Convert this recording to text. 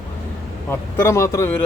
അത്രമാത്രം ഇവർ.